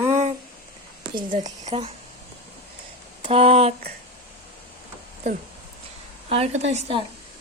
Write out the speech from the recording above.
Bir dakika. Taktım. Arkadaşlar.